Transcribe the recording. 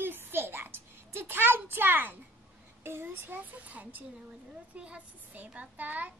You say that. Detention! Ooh, she has attention. I wonder what she has to say about that.